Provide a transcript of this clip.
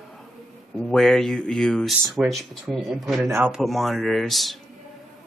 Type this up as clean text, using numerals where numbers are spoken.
where you switch between input and output monitors.